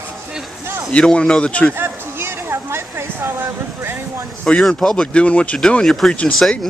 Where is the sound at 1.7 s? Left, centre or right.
Right.